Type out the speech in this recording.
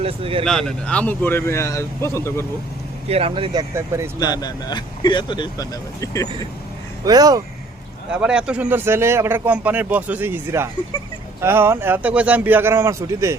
না না না, আমু করে পছন্দ করবো। কে আপনার দেখতে একবার? না না না, এত রেসপান না ভাই। ওয়ো, এবারে এত সুন্দর ছেলে, আবার কোম্পানির বস হয়েছে হিজড়া। এখন এত কইছে আমি বিয়া করাম আমার ছুটিতে।